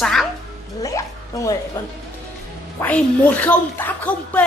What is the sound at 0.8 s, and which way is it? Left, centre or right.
Speech, centre.